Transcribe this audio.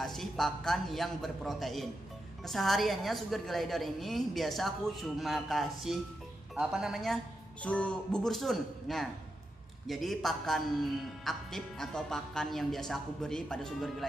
Kasih pakan yang berprotein. Kesehariannya sugar glider ini biasa aku cuma kasih apa namanya, bubur sun. Nah, jadi pakan aktif atau pakan yang biasa aku beri pada sugar